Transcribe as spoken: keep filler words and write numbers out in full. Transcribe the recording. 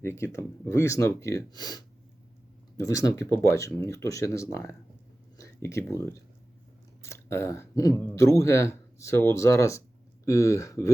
Які там висновки. Висновки побачимо, ніхто ще не знає, які будуть. Е, ну, друге, це от зараз е,